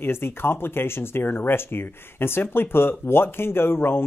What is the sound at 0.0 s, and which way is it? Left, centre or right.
Speech, left.